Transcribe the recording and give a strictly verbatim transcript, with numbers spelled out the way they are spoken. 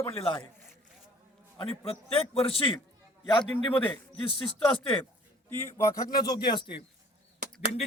बनलेला आहे आणि प्रत्येक वर्षी या दिंडीमध्ये जी शिस्त असते ती वाखाणण्याजोगी असते. दिंडी.